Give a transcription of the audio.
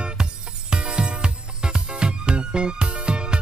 (no speech)